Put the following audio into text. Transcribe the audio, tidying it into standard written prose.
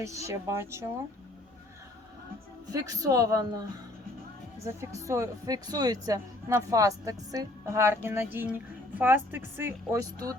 Ще бачила. Фіксована. Фіксується на фастекси, гарні надійні фастекси. Ось тут.